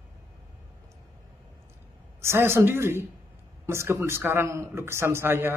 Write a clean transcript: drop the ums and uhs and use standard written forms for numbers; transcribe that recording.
Saya sendiri, meskipun sekarang lukisan saya